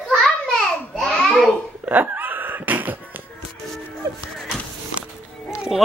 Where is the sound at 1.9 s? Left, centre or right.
Right.